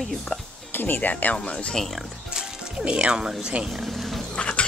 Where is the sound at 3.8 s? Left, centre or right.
Centre.